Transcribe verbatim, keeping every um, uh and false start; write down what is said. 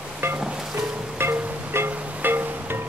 (no speech)